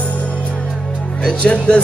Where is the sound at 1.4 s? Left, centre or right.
Left.